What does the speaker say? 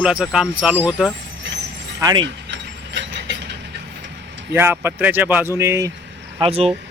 पुलाचं काम चालू होतं आणि या पत्र्याच्या बाजूने हा जो.